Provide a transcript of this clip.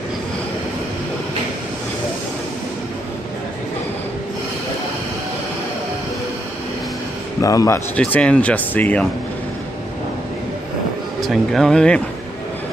Not much this end, just the Tango in it.